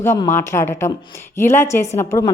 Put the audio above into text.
మాట్లాడటం, ఇలా చేసినప్పుడు.